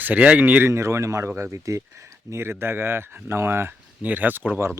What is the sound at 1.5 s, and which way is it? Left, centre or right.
Speech, right.